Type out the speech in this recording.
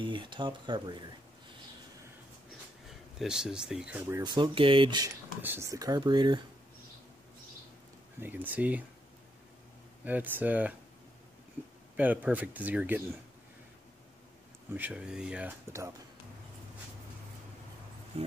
The top carburetor. This is the carburetor float gauge. This is the carburetor. And you can see that's about as perfect as you're getting. Let me show you the top.